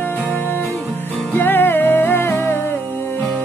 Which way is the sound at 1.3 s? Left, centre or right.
Left.